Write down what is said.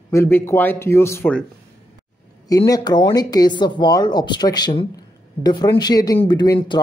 will be quite useful. In a chronic case of valve obstruction, differentiating between